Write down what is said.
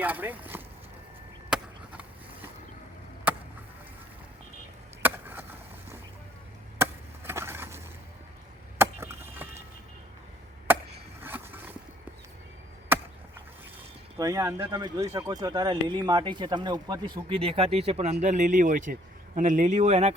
આપણે. તો અહીંયા અંદર તમે જોઈ શકો છો, અત્યારે લીલી માટી છે. તમને ઉપરથી સૂકી દેખાતી છે, પણ અંદર લીલી હોય છે અને લીલી હોય એના.